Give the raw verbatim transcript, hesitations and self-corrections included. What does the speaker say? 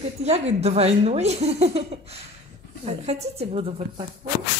Это я, говорит, двойной. Хотите, буду вот такой?